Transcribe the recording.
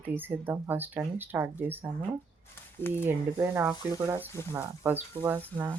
తీసేద్దాం ఫస్ట్ అని స్టార్ట్ చేశాను. ఈ ఎండిపోయిన ఆకులు కూడా అసలు పసుపు వాసన.